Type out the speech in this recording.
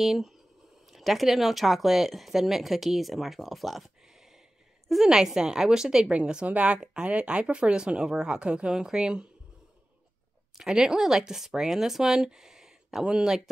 Decadent Milk Chocolate, Thin Mint Cookies, and Marshmallow Fluff. This is a nice scent. I wish that they'd bring this one back. I prefer this one over Hot Cocoa and Cream. I didn't really like the spray in this one. That one, like,